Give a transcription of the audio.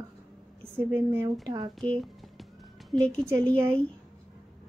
इसे भी मैं उठा के लेके चली आई।